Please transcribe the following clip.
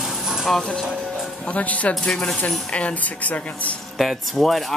Oh, I thought you said 3 minutes and 6 seconds. That's what